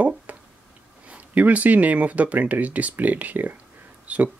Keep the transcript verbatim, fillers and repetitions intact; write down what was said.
You will see name of the printer is displayed here. So